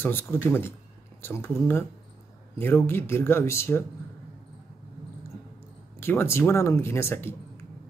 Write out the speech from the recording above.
संस्कृतीमध्ये संपूर्ण निरोगी दीर्घ आयुष्य किंवा जीवनानंद घेण्यासाठी.